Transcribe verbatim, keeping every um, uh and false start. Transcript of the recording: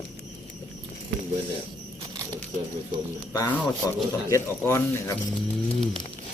มันเบิดแล้ว ส่วนผสมน่ะ ปลาเอาถอดลงถอดเกล็ดออกก่อนนะครับ อืม